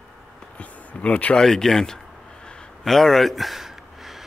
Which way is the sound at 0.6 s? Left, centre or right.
Centre.